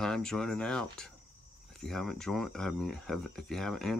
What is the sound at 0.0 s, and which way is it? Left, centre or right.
Speech, centre.